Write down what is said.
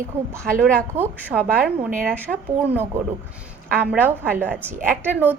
খুব ভালো রাখুক, সবার মনের আশা পূর্ণ করুক। আমরাও ভালো আছি। একটা।